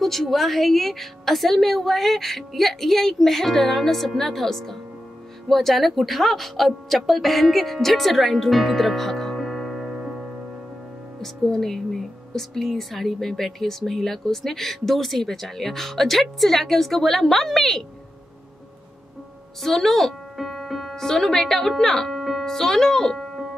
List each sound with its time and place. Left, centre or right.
0.0 s a woman's voice: centre
9.8 s music: right
11.1 s speech: centre
19.6 s music: centre
20.9 s speech: centre